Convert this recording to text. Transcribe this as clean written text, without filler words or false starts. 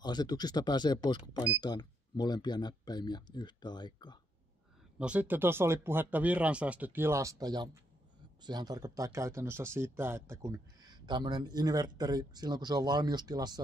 Asetuksista pääsee pois, kun painetaan molempia näppäimiä yhtä aikaa. No sitten tuossa oli puhetta virransäästötilasta ja sehän tarkoittaa käytännössä sitä, että kun tämmöinen inverteri silloin kun se on valmiustilassa,